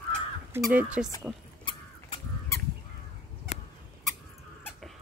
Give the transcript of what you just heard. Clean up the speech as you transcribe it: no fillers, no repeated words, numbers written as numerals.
Hindi, Diyos ko.